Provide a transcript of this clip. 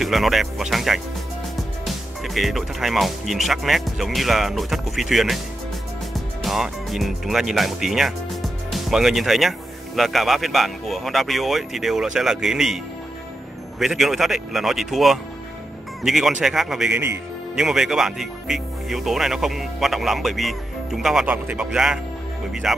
Là nó đẹp và sang chảnh. Thiết kế nội thất hai màu, nhìn sắc nét giống như là nội thất của phi thuyền ấy. Đó, chúng ta nhìn lại một tí nhá. Mọi người nhìn thấy nhá, là cả ba phiên bản của Honda Brio ấy thì đều là sẽ là ghế nỉ. Về thiết kế nội thất ấy là nó chỉ thua những cái con xe khác là về ghế nỉ. Nhưng mà về cơ bản thì cái yếu tố này nó không quan trọng lắm, bởi vì chúng ta hoàn toàn có thể bọc da, bởi vì giá.